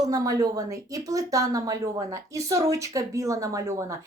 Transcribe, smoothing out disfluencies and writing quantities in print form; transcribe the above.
Намальований, і плита намальована, і сорочка біла намальована.